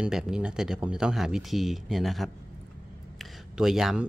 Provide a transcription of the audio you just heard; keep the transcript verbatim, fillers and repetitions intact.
แบบนี้นะ แต่เดี๋ยวผมจะต้องหาวิธีเนี่ยนะครับ ตัวย้ำ